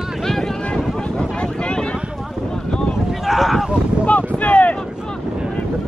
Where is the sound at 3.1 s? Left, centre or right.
Centre.